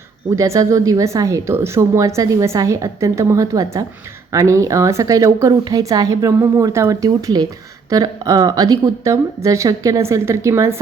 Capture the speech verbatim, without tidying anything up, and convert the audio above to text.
उद्याचा जो दिवस आहे तो सोमवारचा दिवस आहे, अत्यंत महत्त्वाचा. आणि सकाळी लवकर उठायचं आहे. ब्रह्ममुहूर्तावरती उठले तर अधिक उत्तम. जर शक्य नसेल तर किमान.